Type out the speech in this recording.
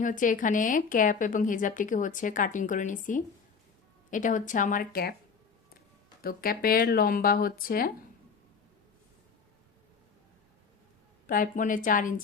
হচ্ছে এখানে ক্যাপ এবং হিজাবটিকে হচ্ছে কাটিং করে নিছি। এটা হচ্ছে আমার ক্যাপ। তো ক্যাপের লম্বা হচ্ছে প্রায় 3.75 ইঞ্চি।